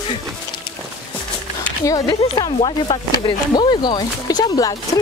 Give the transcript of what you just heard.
Yo, this is some white people activities. Where we going? Bitch, I'm black. Tell